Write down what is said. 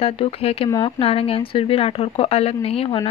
दुख है कि मोहक नारंग एंड सुरभि राठौर को अलग नहीं होना।